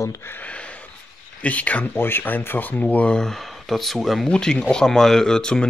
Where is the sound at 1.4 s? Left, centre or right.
Left.